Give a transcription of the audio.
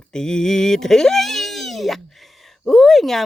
ติดเฮ้ย อุ้ยงาม